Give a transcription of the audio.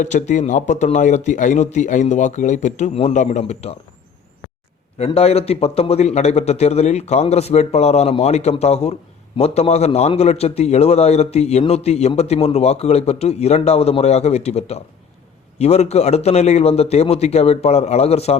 1,41,505 வாக்குகளை பெற்று மூன்றாம் இடம் பெற்றார். 2019இல் நடைபெற்ற தேர்தலில் காங்கிரஸ் வேட்பாளரான மாணிக்கம் தாகூர் மொத்தமாக 4,70,883 வாக்குகளை பெற்று இரண்டாவது முறையாக வெற்றி பெற்றார். இவருக்கு அடுத்த நிலையில் வந்த தேமுதிக வேட்பாளர் அழகர்சாமி.